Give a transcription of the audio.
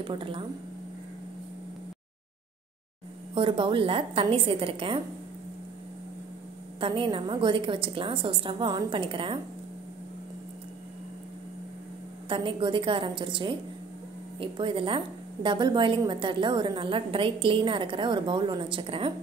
போட்டுடலாம். ஒரு பவுலில் தண்ணி சேர்த்துருக்கேன். தண்ணியை நம்ம கொதிக்க வச்சுக்கலாம். ஸோ ஸ்டவ்வை ஆன் பண்ணிக்கிறேன். தண்ணி கொதிக்க ஆரம்பிச்சிருச்சு. இப்போ இதில் டபுள் பாயிலிங் மெத்தடில் ஒரு நல்லா ட்ரை க்ளீனாக இருக்கிற ஒரு பவுல் ஒன்று வச்சுக்கிறேன்.